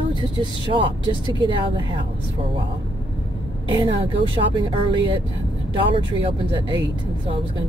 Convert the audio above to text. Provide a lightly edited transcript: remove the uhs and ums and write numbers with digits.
To just shop, just to get out of the house for a while. And go shopping early. At Dollar Tree opens at 8, and so I was going to